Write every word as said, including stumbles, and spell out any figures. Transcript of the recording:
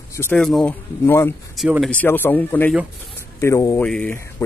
Si ustedes no, no han sido beneficiados aún con ello, pero eh, pues.